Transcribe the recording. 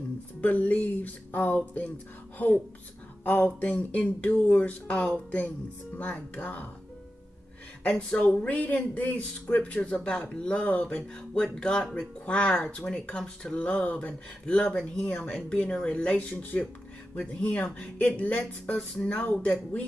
Believes all things, hopes all things, endures all things. My God. And so reading these scriptures about love and what God requires when it comes to love and loving him and being in a relationship with him, it lets us know that we